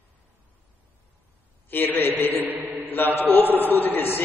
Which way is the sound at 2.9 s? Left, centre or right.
Left.